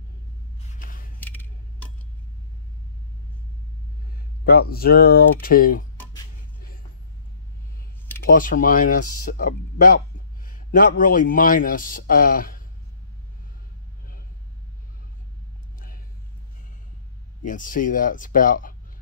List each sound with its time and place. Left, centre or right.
0.7 s a sound: left
1.2 s a sound: centre
4.5 s speech: left
8.3 s speech: left
9.0 s speech: left
9.4 s a man's voice: left
17.5 s speech: left